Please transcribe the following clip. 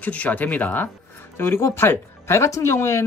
시켜주셔야 됩니다. 그리고 발 같은 경우에는.